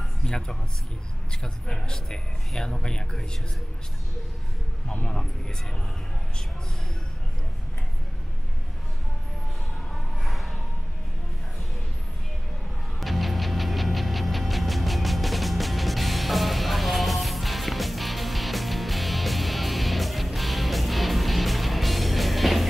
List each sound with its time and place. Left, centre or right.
0.2 s a man's voice: centre
5.0 s a man's voice: centre
10.2 s a sound: centre
13.0 s music: centre